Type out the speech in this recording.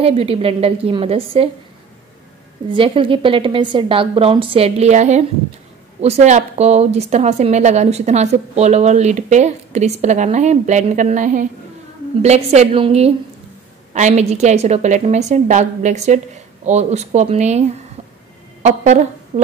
है beauty blender की मदद से। जैकल की पैलेट में से dark brown shade लिया है, उसे आपको जिस तरह से मैं लगा रही हूँ उसी तरह से all over lid पे क्रीज पे लगाना है, ब्लेंड करना है। ब्लैक शेड लूँगी आई मैजिक की आई shadow palette में से dark black shade, और उसको अपने अपर।